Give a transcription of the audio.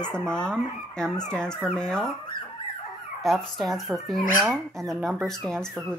Is the mom, M stands for male, F stands for female, and the number stands for who